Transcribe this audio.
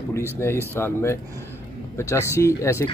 Police ने इस साल में 85 ऐसे।